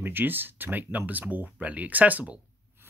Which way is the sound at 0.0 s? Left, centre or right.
Right.